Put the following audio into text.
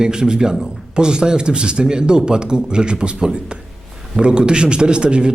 Większym zmianom, pozostając w tym systemie do upadku Rzeczypospolitej. W roku 1419.